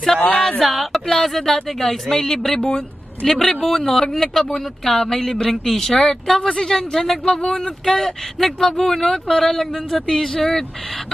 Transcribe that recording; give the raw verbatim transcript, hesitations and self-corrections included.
Sa plaza, sa plaza dati guys, may libre bun libre bunot. Pag nagpabunot ka, may libreng t-shirt. Tapos si Chan Chan, nagpabunot ka, nagpabunot para lang dun sa t-shirt.